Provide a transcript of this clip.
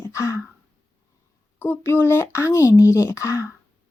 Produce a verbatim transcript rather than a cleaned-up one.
အခါကိုပြိုလဲအားငယ်နေတဲ့အခါ။